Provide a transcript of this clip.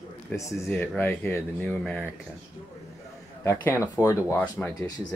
This is it right here, the new America. I can't afford to wash my dishes.